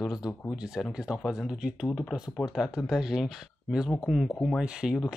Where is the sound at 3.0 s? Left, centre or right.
Centre.